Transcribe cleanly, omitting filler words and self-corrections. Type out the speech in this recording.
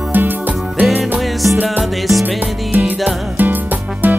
De nuestra despedida.